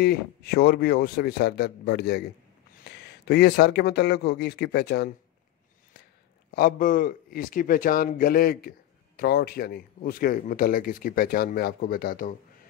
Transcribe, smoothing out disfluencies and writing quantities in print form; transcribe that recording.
शोर भी हो उससे भी सर दर्द बढ़ जाएगी। तो ये सर के मुतल्लिक होगी इसकी पहचान। अब इसकी पहचान गले, थ्रोट यानी उसके मुतल्लिक इसकी पहचान मैं आपको बताता हूँ।